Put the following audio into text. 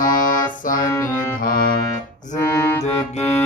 सा नि धा। जिंदगी।